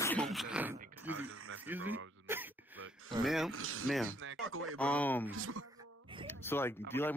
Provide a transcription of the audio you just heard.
Excuse me. Ma'am. So like, do you like